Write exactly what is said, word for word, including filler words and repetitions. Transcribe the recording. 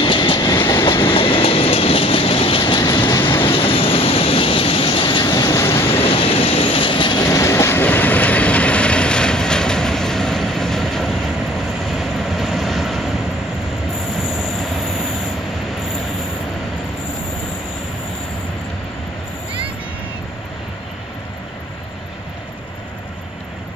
(no speech)